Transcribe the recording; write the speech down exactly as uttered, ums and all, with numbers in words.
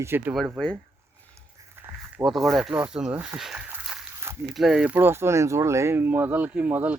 ఈ చెట్టు పడిపోయి పూత కూడా ఎట్లా వస్తుందో, ఇట్లా ఎప్పుడు వస్తుందో నేను చూడలే. మొదలకి మొదలకి.